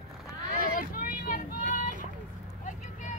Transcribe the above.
Boom.